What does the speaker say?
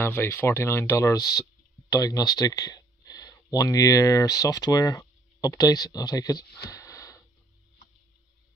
Have a $49 diagnostic 1 year software update, I'll take it.